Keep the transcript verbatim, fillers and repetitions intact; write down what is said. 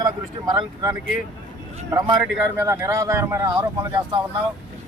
దృష్టి మరల్చడానికి బ్రహ్మారెడ్డి గారి మీద నిరాధారమైన ఆరోపణలు చేస్తా ఉన్నాం.